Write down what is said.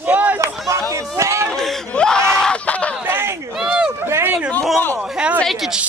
What the fucking banger! Banger! Banger, Momo! Hell yeah. Take it.